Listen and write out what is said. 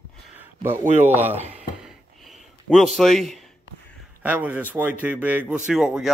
But we'll see. That was just way too big. We'll see what we got.